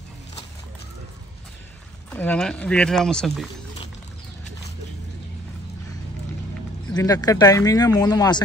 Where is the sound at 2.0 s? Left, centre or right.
Centre.